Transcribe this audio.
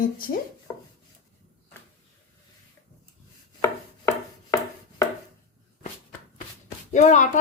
নিচ্ছি। এবার আটা।